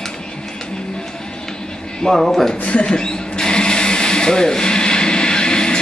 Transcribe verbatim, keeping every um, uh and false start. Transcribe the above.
Come on, open. Hurry up.